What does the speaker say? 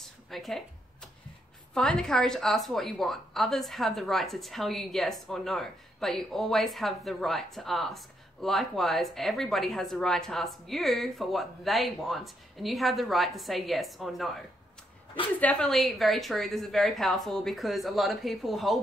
Okay? Find the courage to ask for what you want. Others have the right to tell you yes or no, but you always have the right to ask. Likewise, everybody has the right to ask you for what they want, and you have the right to say yes or no. This is definitely very true. This is very powerful because a lot of people hold